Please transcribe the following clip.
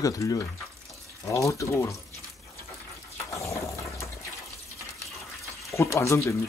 가 들려요. 아우, 뜨거워라. 곧 완성됩니다.